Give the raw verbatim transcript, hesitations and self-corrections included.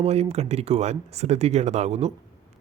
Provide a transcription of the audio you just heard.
കണ്ടിരിക്കുവാൻ ശ്രദ്ധിക്കേണ്ടതാകുന്നു.